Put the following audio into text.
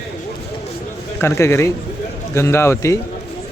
Kanakagiri, Gangavathi.